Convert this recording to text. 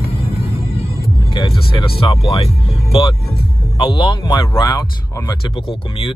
Okay, I just hit a stoplight. But along my route on my typical commute,